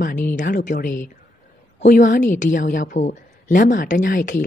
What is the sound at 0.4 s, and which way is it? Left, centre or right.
Speech, left.